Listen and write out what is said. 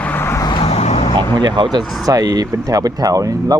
ของส่วนใหญ่เขาจะใส่เป็นแถวเป็นแถวนี่แล้ว